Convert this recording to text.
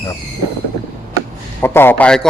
ครับ พอต่อไปก็